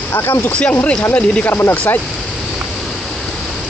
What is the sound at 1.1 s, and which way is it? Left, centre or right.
Speech, left.